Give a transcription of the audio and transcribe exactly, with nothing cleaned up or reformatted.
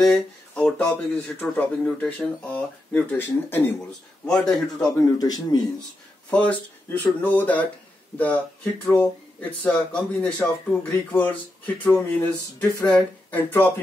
Today our topic is heterotrophic nutrition or nutrition in animals. What the heterotrophic nutrition means? First, you should know that the hetero, it's a combination of two Greek words. Hetero means different and trophy.